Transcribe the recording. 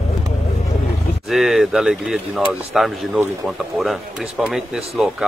Dizer da alegria de nós estarmos de novo em Ponta Porã, principalmente nesse local.